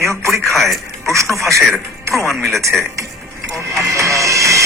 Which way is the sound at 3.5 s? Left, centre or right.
Right.